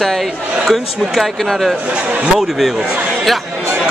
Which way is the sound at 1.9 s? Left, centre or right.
Right.